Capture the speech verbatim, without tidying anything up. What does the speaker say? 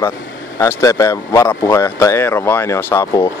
S D P-varapuheenjohtaja Eero Vainio saapuu.